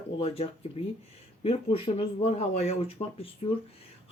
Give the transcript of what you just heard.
Olacak gibi bir kuşunuz var, havaya uçmak istiyor.